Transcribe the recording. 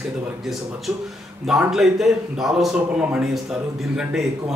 అయితే వర్క్ చేసేవచ్చు. దాంట్లో అయితే డాలర్స్ రూపంలో మనీ ఇస్తారు, దీనికంటే ఎక్కువ.